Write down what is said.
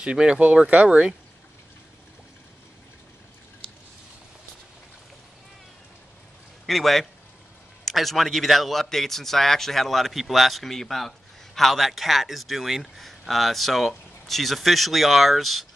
She's made a full recovery. Anyway, I just want to give you that little update since I actually had a lot of people asking me about how that cat is doing. So she's officially ours.